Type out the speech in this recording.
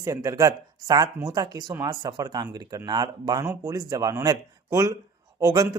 અંતર્ગત સાત મોટા કેસોમાં સફળ કામગીરી કરનાર 92 પોલીસ જવાનોને કુલ 29.